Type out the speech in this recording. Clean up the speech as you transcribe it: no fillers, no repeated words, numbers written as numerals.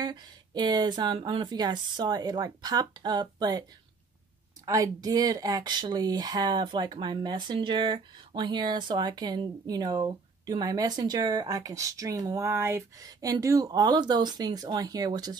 Is I don't know if you guys saw it, like popped up, but I did actually have like my messenger on here, so I can, you know, do my messenger, I can stream live and do all of those things on here, which is